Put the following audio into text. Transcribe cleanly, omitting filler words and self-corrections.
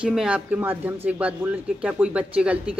मैं आपके माध्यम से एक बात बोलूँ कि क्या कोई बच्चे गलती।